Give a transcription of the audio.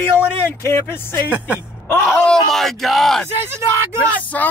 Wheeling in, campus safety. Oh my God! This is not good. There's so